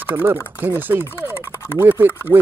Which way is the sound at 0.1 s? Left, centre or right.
Right.